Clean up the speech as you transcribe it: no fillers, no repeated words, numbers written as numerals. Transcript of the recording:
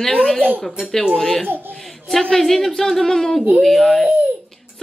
Ne vjerujem nikakve teorije. Čekaj, Zeynep, samo da mama oguli jaje.